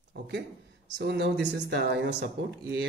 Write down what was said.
Okay, so now this is the support.